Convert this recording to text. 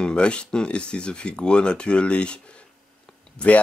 Möchten, ist diese Figur natürlich